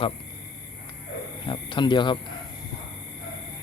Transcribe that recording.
ครับ ครับท่อนเดียวครับ